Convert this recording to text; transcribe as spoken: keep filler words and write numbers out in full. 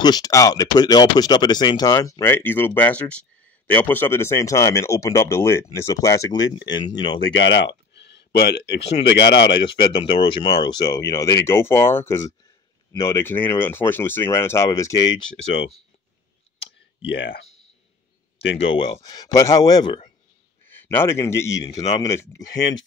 Pushed out. They put they all pushed up at the same time, right? These little bastards. They all pushed up at the same time and opened up the lid. And it's a plastic lid, and, you know, they got out. But as soon as they got out, I just fed them to Orochimaru. So, you know, they didn't go far because, you know, the container, unfortunately, was sitting right on top of his cage. So, yeah, didn't go well. But however, now they're gonna get eaten because now I'm gonna hand